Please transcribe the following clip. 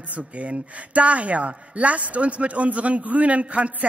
Zu gehen. Daher lasst uns mit unseren grünen Konzepten.